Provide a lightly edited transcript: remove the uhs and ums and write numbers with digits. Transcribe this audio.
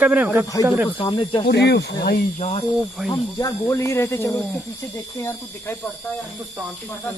अरे भाई देखो सामने जस्ट। अरे भाई यार, ओ भाई हम यार बोल ही रहे थे, चलो उसके पीछे देखते हैं यार, कुछ दिखाई पड़ता है यार, कुछ शांति।